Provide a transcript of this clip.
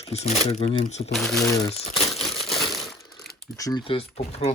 Są tego, nie wiem, co to w ogóle jest. I czy mi to jest po prostu.